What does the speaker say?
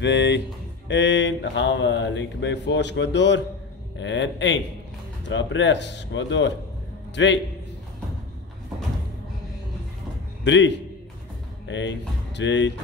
2, 1. Dan gaan we linkerbeen voor, squat door. En 1. Trap rechts, squat door. 2. 3. 1, 2.